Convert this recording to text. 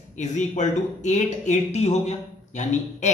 is equal to 880 हो गया, यानी